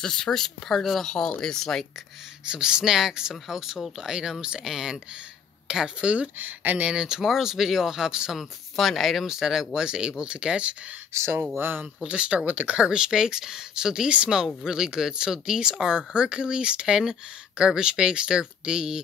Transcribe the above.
This first part of the haul is like some snacks, some household items, and cat food. And then in tomorrow's video, I'll have some fun items that I was able to get. So we'll just start with the garbage bags. So these smell really good. So these are Hercules 10 garbage bags. They're the